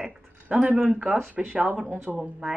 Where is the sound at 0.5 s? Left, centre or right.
Centre.